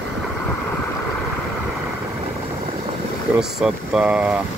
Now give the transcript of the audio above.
Красота.